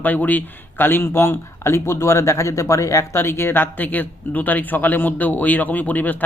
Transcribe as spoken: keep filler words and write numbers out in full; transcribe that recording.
জলপাইগুড়ি, কালিম্পং, আলিপুরদুয়ারে দেখা যেতে পারে। এক তারিখে রাত থেকে দু তারিখ সকালের মধ্যেও ওই রকমই পরিবেশ।